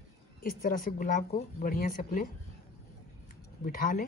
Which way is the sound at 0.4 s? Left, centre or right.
Left.